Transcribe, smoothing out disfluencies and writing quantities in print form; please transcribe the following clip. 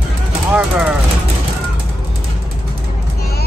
The harbor.